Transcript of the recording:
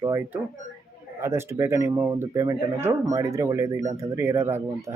ಆಯಿತು. ಆದಷ್ಟು ಬೇಗ ನಿಮ್ಮ ಒಂದು ಪೇಮೆಂಟ್ ಅನ್ನೋದು ಮಾಡಿದರೆ ಒಳ್ಳೆಯದು. ಇಲ್ಲ ಅಂತಂದರೆ ಎರರ್ ಆಗುವಂತಹ.